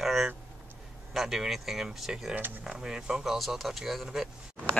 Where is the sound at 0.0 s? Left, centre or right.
Centre.